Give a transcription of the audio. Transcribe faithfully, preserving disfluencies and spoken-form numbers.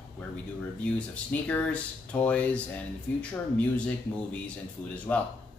Where we do reviews of sneakers, toys, and in the future, music, movies, and food as well.